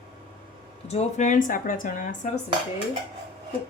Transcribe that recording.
જો ફ્રેન્ડ્સ, આપણા ચણા સરસ રીતે કૂક.